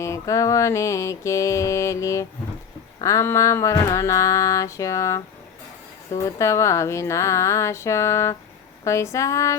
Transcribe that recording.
कवने केली आम्हा मरणनाश, तू तव अविनाश कैसा.